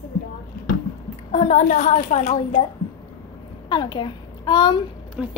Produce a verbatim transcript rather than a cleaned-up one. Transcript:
Oh, no, no, I'm fine. I'll eat it. I don't care. Um, I think.